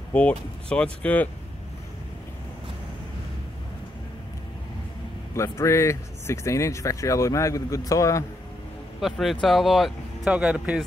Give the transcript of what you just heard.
Bought side skirt. Left rear, 16-inch factory alloy mag with a good tyre. Left rear tail light, tailgate appears